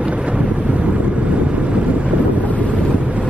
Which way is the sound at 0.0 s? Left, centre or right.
Right.